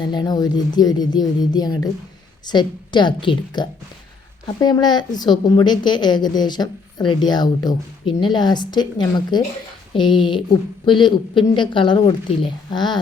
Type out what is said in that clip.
നല്ലോണം ഒരുതി ഒരുതി ഒരുതി അങ്ങോട്ട് സെറ്റാക്കി എടുക്കുക. അപ്പോൾ നമ്മളെ സോപ്പും പൊടിയൊക്കെ ഏകദേശം റെഡി ആവും കേട്ടോ. പിന്നെ ലാസ്റ്റ് നമുക്ക് ഈ ഉപ്പിന്റെ കളർ കൊടുത്തില്ലേ, ആ.